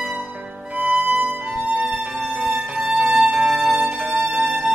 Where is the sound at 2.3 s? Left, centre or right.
Right.